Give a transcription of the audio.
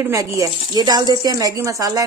Maggi है ये डाल देते हैं, मैगी मसाला।